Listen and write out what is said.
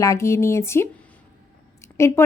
লাগিয়ে নিয়েছি। এরপর।